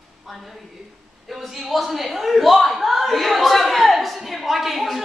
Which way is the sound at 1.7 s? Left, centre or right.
Centre.